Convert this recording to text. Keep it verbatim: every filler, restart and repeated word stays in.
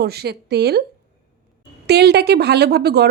সর্ষের তেল। তেলটাকে ভালোভাবে গরম।